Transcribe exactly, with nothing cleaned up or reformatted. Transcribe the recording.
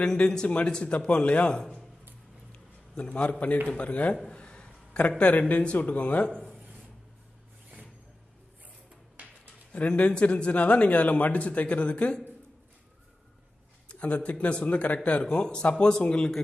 ரெண்டு இன்ச்சு மடித்து தப்போம் இல்லையா, இந்த மார்க் பண்ணியிருக்கேன் பாருங்கள். கரெக்டாக ரெண்டு இன்ச்சு விட்டுக்கோங்க. ரெண்டு இன்ச்சு இருந்துச்சுன்னா தான் நீங்கள் அதில் மடித்து தைக்கிறதுக்கு அந்த திக்னஸ் வந்து கரெக்டாக இருக்கும். சப்போஸ் உங்களுக்கு